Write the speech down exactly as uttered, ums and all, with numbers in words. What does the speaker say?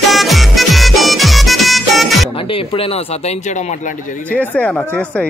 అంటే ఎప్పుడైనా సతాయించడం అట్లాంటివి జరిగింది? చేస్తాయి అన్న, చేస్తాయి.